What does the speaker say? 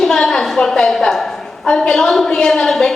ಹಂಚ್ಕೊಳ್ತಾ ಇರ್ತಾರೆ. ಅದು ಕೆಲವೊಂದು ಹುಡುಗಿಯರು ನನಗೆ.